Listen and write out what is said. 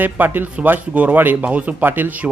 Patil, Subhash Gorwade, Bhausaheb Patil.